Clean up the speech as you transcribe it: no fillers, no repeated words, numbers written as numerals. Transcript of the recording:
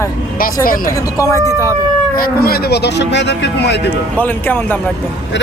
সেক্ষেত্রে কিন্তু কমাই দিতে হবে। হ্যাঁ, কমাই দেবো, দর্শক ভাইদেরকে কমাই দেবো। বলেন কেমন দাম রাখবেন? এটা।